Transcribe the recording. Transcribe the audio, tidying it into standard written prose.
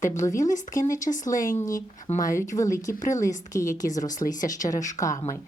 Стеблові листки нечисленні, мають великі прилистки, які зрослися з черешками.